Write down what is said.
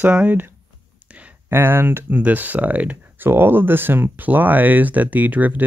Side and this side. So all of this implies that the derivative